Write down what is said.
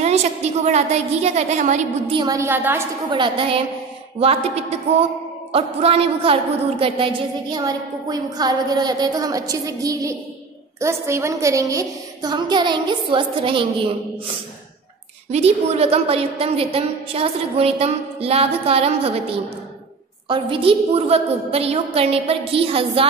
शक्ति को बढ़ाता है। घी क्या करता है? हमारी बुद्धि, हमारी यादाश्त को बढ़ाता है, वात पित्त को और पुराने बुखार को दूर करता है। जैसे कि हमारे को कोई बुखार वगैरह हो जाता है तो हम अच्छे से घी का सेवन करेंगे तो हम क्या रहेंगे? स्वस्थ रहेंगे। विधि पूर्वकम प्रयुक्तम घृतम सहस्रगुणितम लाभकारम भवति। और विधि पूर्वक प्रयोग करने पर घी 1000